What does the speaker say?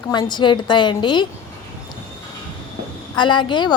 మంచిగా ఇడతాయండి. అలాగే.